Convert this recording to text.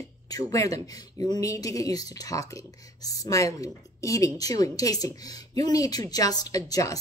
To wear them. You need to get used to talking, smiling, eating, chewing, tasting. You need to just adjust.